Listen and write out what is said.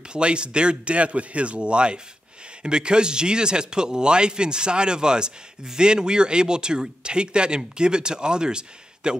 Replace their death with his life. And because Jesus has put life inside of us, then we are able to take that and give it to others. That